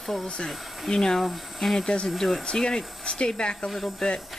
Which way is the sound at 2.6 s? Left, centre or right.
Left.